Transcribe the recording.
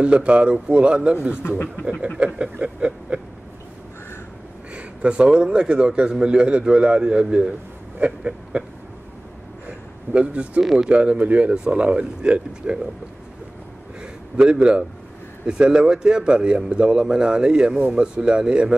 لە پارە و پوڵان نەمبیستووە. تەسەورم نەکردەوە کەس ملیۆنە دۆلاری هەبێ، بەس بیستوم وتانە ملیۆنە سەڵاوە زیادی پێغەمبەر. دەی برام ئیسە لەوە تێپەڕیەم دەوڵەمەنانەی ئێمە و مەسولانەی ئێمە.